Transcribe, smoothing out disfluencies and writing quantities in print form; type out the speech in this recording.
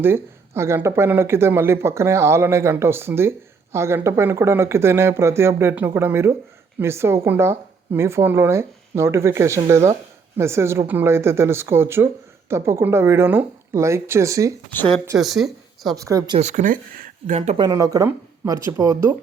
ఆ గంట పైన నొక్కితే మళ్ళీ పక్కనే ఆల్ అనే గంట వస్తుంది. ఆ గంట పైన కూడా నొక్కితేనే ప్రతి అప్డేట్ను కూడా మీరు మిస్ అవ్వకుండా మీ ఫోన్లోనే నోటిఫికేషన్ లేదా మెసేజ్ రూపంలో అయితే తెలుసుకోవచ్చు. తప్పకుండా వీడియోను లైక్ చేసి, షేర్ చేసి, సబ్స్క్రైబ్ చేసుకుని గంట పైన నొక్కడం మర్చిపోవద్దు.